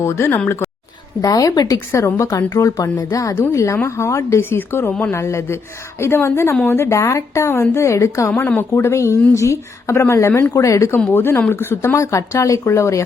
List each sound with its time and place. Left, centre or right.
0.0 s speech: left
1.2 s a woman's voice: left
2.3 s a woman's voice: left
4.4 s a woman's voice: left
11.1 s speech: left
11.9 s a woman's voice: left